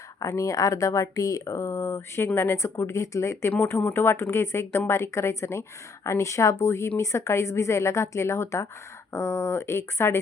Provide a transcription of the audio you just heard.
आणि अर्धा वाटी शेंगदाण्याचं कूट घेतलं आहे. ते मोठं मोठं वाटून घ्यायचं, एकदम बारीक करायचं नाही. आणि शाबूही मी सकाळीच भिजायला घातलेला होता. एक साडे.